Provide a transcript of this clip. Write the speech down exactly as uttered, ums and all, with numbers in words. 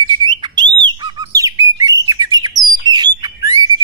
(no speech)